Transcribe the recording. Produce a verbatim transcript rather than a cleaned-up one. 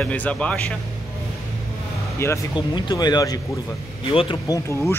Mesa baixa e ela ficou muito melhor de curva. E outro ponto luxo.